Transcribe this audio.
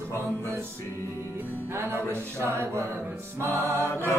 Upon the sea, and I wish I were a smuggler.